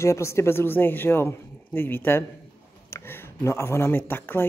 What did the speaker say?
Že je prostě bez různých, že jo, teď víte. No a ona mi takhle.